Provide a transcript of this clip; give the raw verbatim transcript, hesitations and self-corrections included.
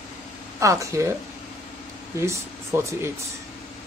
Arc here is forty-eight.